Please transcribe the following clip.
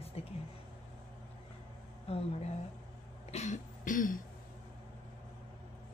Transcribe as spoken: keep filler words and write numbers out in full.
Sticking. Oh my god.